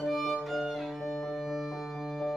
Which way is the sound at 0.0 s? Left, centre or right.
Centre.